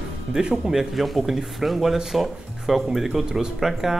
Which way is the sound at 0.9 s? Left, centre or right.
Centre.